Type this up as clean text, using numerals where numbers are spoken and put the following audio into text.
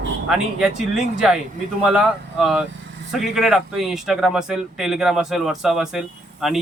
आणि याची लिंक जी आहे मी तुम्हाला सगळीकडे टाकतो. इंस्टाग्राम असेल, टेलिग्राम असेल, व्हॉट्सअप असेल आणि.